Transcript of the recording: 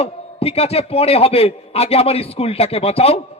ঠিক আছে পরে হবে, আগে আমার স্কুলটাকে বাঁচাও।